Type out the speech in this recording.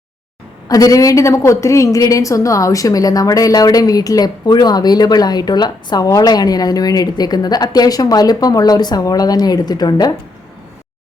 അതിനുവേണ്ടി നമുക്ക് ഒത്തിരി ഇൻഗ്രീഡിയൻസ് ഒന്നും ആവശ്യമില്ല. നമ്മുടെ എല്ലാവരുടെയും വീട്ടിൽ എപ്പോഴും അവൈലബിൾ ആയിട്ടുള്ള സവാളയാണ് ഞാൻ അതിനുവേണ്ടി എടുത്തേക്കുന്നത്. അത്യാവശ്യം വലുപ്പമുള്ള ഒരു സവാള തന്നെ എടുത്തിട്ടുണ്ട്.